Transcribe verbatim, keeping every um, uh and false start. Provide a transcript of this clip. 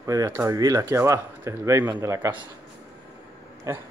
Puede hasta vivir aquí abajo. Este es el basement de la casa. ¿Eh?